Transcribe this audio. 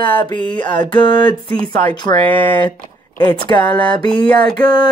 Be a good seaside trip. It's gonna be a good.